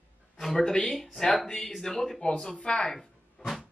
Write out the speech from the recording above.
Number 3, set D is the multiples of 5.